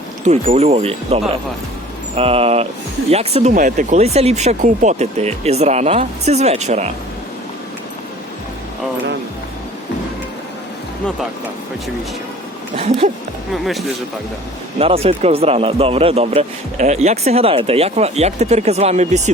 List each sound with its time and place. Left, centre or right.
0.3 s speech: right
12.7 s speech: right
13.5 s speech: centre
14.8 s speech: right